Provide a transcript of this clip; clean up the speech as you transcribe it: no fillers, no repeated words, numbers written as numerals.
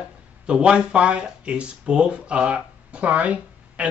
The Wi-Fi is both a client and